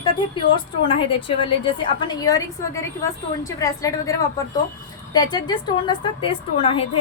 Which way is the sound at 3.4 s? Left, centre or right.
Centre.